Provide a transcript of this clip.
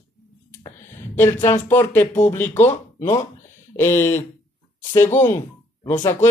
El transporte público, ¿no? Según los acuerdos.